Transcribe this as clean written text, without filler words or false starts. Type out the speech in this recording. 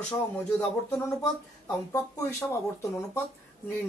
সহ মজুদ আবর্তন অনুপাত এবং প্রাপ্য হিসাব আবর্তন অনুপাত নির্ণয়।